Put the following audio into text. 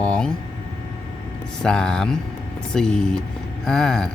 3 4 5